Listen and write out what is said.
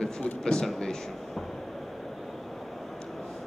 Food preservation.